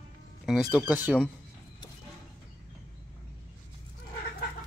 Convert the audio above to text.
En esta ocasión.